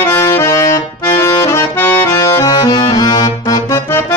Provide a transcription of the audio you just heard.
(no speech)